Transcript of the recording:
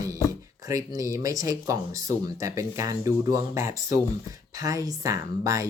คลิปนี้ไม่ใช่กล่องสุ่ม แต่เป็นการดูดวงแบบสุ่มไพ่3ใบ